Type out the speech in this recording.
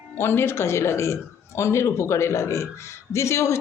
অন্যের কাজে লাগে, অন্যের উপকারে লাগে। দ্বিতীয়।